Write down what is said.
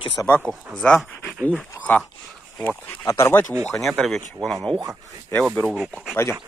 Собаку за ухо. Вот. Оторвать в ухо не оторвете. Вон оно ухо. Я его беру в руку. Пойдем.